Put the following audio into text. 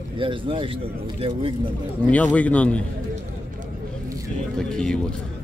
Я знаю, что у тебя выгнано. У меня выгнаны. Вот такие вот.